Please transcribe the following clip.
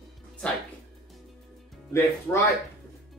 Take. Left, right.